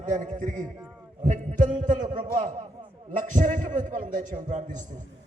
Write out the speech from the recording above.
దానికి తిరిగి రెట్టంతలు ప్రభువా 1,00,000 రెట్లు ప్రతిఫలం దయచేయమని ప్రార్థిస్తూ.